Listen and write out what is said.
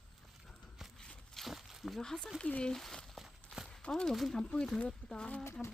이거 하산길이, 아, 여긴 단풍이 더 예쁘다.